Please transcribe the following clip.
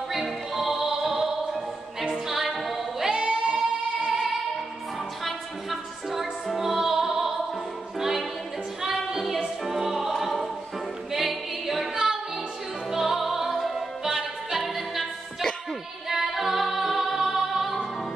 Ripple. Next time away. Sometimes you have to start small, climbing the tiniest wall. Maybe you're going to fall, but it's better than not starting at all.